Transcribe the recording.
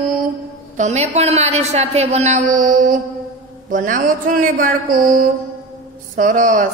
તમે પણ મારી સાથે બનાવો. બનાવો છો ને બાળકો? સરસ.